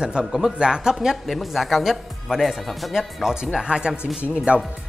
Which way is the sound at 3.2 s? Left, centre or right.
Centre.